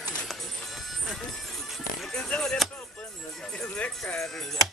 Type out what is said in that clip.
Não é caro.